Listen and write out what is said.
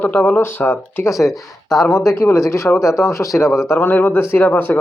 কতটা বলো? 7, ঠিক আছে। তার মধ্যে কি বলেছে? একটি শরবত এত অংশ সিরাপ আছে, তার মানে এর মধ্যে সিরাপ আছে।